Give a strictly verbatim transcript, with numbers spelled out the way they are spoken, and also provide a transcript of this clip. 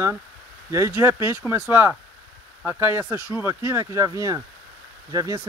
E aí de repente começou a, a cair essa chuva aqui, né? Que já vinha, já vinha.